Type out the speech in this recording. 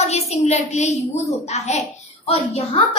और ये सिंगुलर के लिए यूज होता है। और यहाँ पर।